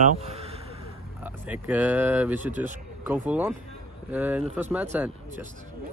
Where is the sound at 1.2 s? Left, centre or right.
Centre.